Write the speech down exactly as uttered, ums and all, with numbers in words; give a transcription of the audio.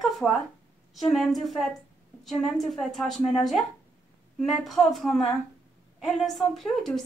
Quelquefois, j'ai même dû faire, j'ai même dû faire tâches ménagères. Mes pauvres mains, elles ne sont plus du.